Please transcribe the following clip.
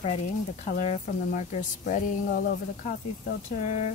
Spreading the color from the marker, spreading all over the coffee filter.